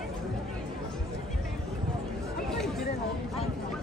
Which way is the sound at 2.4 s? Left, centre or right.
Centre.